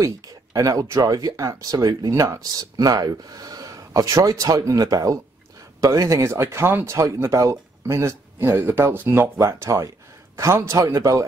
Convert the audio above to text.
Week, and that will drive you absolutely nuts. Now, I've tried tightening the belt, but the only thing is I can't tighten the belt. I mean, there's, you know, the belt's not that tight. Can't tighten the belt.